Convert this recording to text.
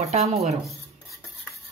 ஒட்டாமல் வரும்.